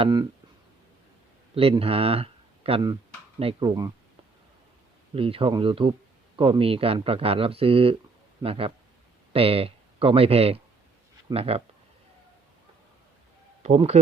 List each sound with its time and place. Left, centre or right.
0.0 s speech: centre
1.5 s speech: right
5.1 s speech: right
13.6 s speech: right